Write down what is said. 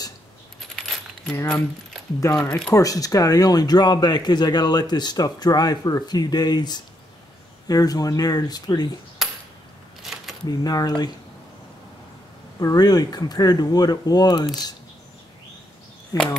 And I'm done. Of course, it's got the only drawback is I got to let this stuff dry for a few days. There's one there that's pretty gnarly. But really, compared to what it was,